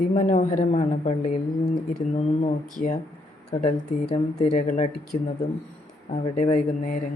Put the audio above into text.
അതിമനോഹരമാണ് പള്ളിയിൽ ഇരുന്ന് നോക്കിയാൽ കടൽ തീരം തിരകളടിക്കുന്നതും അവിടെ വൈകുന്നേരം.